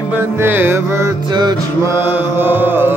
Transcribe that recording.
But never touch my heart.